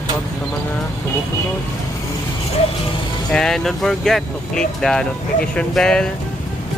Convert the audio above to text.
Out sa mga sumusunod. And don't forget to click the notification bell.